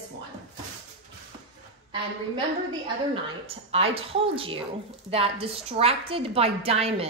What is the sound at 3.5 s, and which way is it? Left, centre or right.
A woman's voice, centre.